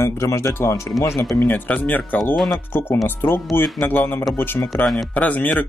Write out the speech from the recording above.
Нагромождать лаунчер. Можно поменять размер колонок, сколько у нас строк будет на главном рабочем экране, размеры.